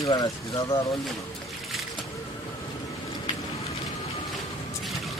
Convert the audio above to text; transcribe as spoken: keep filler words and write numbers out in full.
বানাচ্ছি দাদা আর অন্য।